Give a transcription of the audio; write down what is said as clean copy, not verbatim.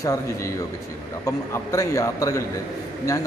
Recharge ചെയ്യുകയൊക്കെ ചെയ്യുന്നുണ്ട്. അപ്പം അത്തരം യാത്രകളിൽ ഞാൻ.